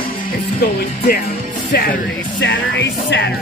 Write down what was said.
It's going down Saturday, Saturday, Saturday.